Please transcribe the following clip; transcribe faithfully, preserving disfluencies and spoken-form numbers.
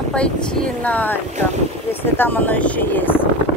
Пойти на это, если там оно еще есть.